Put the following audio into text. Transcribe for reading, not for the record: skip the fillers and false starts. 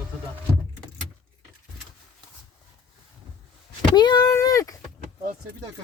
Miyalık. Asya bir dakika.